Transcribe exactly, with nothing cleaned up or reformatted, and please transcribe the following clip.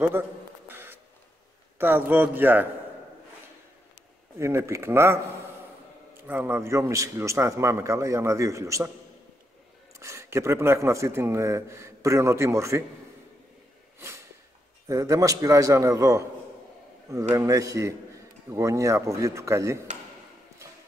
Τα δόντια είναι πυκνά, ανά δυόμισι χιλιοστά, αν θυμάμαι καλά, ή ανά δύο χιλιοστά, και πρέπει να έχουν αυτή την πριονωτή μορφή. Ε, δεν μας πειράζει αν εδώ δεν έχει γωνία αποβλήτου καλή.